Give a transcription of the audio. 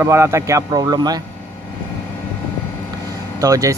बार आता है, क्या प्रॉब्लम है। तो जैसे।